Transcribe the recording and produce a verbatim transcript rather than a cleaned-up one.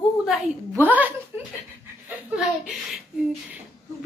Like, what? Like,